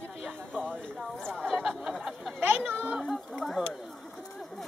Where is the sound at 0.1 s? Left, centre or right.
Centre.